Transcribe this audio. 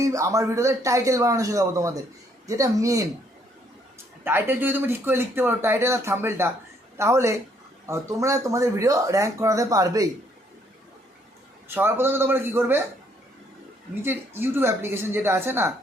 আমার ভিডিওতে টাইটেল বানানো শেখাবো তোমাদের, যেটা মেন। টাইটেল যদি তুমি ঠিক করে লিখতে পারো, টাইটেল আর থাম্বনেলটা, তাহলে তোমরা তোমাদের ভিডিও র্যাঙ্ক করাতে পারবেই। সবার প্রথমে তোমরা কী করবে, নিচের ইউটিউব অ্যাপ্লিকেশন যেটা আছে না,